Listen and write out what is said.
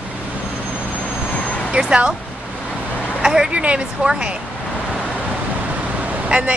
Yourself? I heard your name is Jorge. And that